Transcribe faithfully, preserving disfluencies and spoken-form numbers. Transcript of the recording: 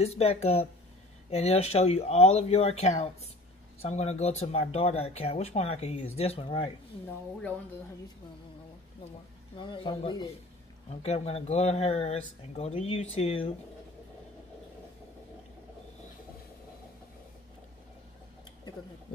This back up, and it'll show you all of your accounts. So I'm gonna go to my daughter account. Which one I can use? This one, right? No, that one doesn't have YouTube no more. No more. No, no, so I'm gonna, okay, I'm gonna go to hers and go to YouTube.